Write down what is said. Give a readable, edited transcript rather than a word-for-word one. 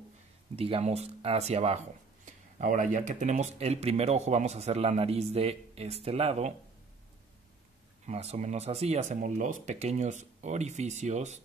digamos, hacia abajo. Ahora, ya que tenemos el primer ojo, vamos a hacer la nariz de este lado. Más o menos así, hacemos los pequeños orificios.